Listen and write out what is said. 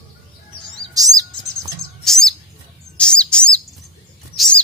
(no speech)